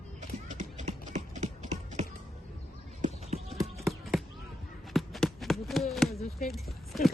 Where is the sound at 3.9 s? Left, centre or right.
Centre.